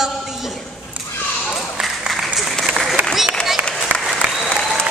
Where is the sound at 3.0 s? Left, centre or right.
Right.